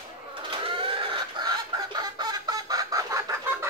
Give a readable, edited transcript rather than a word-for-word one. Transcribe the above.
(no speech)